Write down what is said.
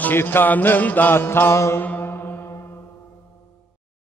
Çıkanın da ta.